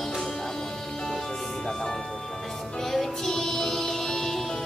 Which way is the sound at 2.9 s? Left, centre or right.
Centre.